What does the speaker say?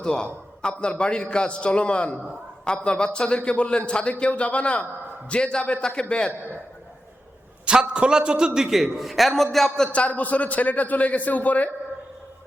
আপনার বাড়ির কাজ চলমান, আপনার বাচ্চাদেরকে বললেন ছাদে কেউ যাবে না, যে যাবে তাকে বেত। ছাদ খোলা চতুর্দিকে, এর মধ্যে আপনার 4 বছরের ছেলেটা চলে গেছে উপরে।